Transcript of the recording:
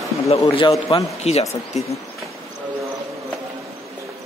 मतलब ऊर्जा उत्पन्न की जा सकती है।